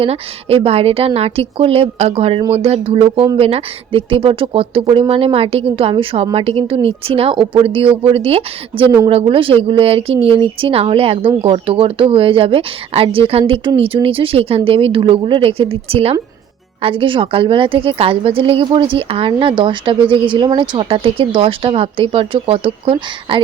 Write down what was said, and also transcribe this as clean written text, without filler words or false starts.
না। এই বাইরেটা না ঠিক করলে ঘরের মধ্যে আর ধুলো কমবে না। দেখতেই পাচ্ছ কত পরিমাণে মাটি, কিন্তু আমি সব মাটি কিন্তু নিচ্ছি না, ওপর দিয়ে ওপর দিয়ে যে নোংরাগুলো সেইগুলো আর কি নিয়ে নিচ্ছি, না হলে একদম গর্ত গর্ত হয়ে যাবে। আর যেখান দিয়ে একটু নিচু নিচু সেইখান দিয়ে আমি ধুলোগুলো রেখে দিচ্ছিলাম। আজকে সকালবেলা থেকে কাজ বাজে লেগে পড়েছি, আর না 10টা বেজে গেছিলো, মানে 6টা থেকে 10টা, ভাবতেই পারছো কতক্ষণ। আর